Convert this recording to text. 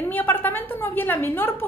En mi apartamento no había la menor